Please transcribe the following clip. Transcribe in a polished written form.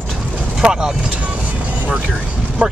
Product. Mercury.